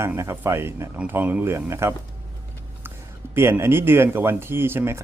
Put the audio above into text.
างนะครับ ไฟนะทองทองเหลืองๆนะครับ เปลี่ยนอันนี้เดือนกับวันที่ใช่ไหมครับ